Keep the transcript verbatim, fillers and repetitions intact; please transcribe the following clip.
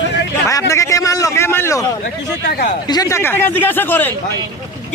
ভাই, আপনাকে কে মারলো? কে মারলো? কিসের টাকা? কিসের টাকা? জিজ্ঞাসা করেন।